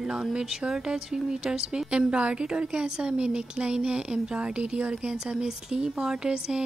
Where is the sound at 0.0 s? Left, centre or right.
Centre.